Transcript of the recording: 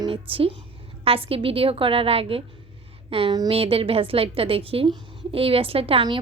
নিচ্ছি। আজকে ভিডিও করার আগে মেয়েদের ব্রেসলেটটা দেখি। এই ব্রেসলেটটা আমিও।